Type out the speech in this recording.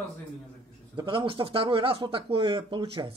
Заявление уже пишете? Да потому что второй раз вот такое получается.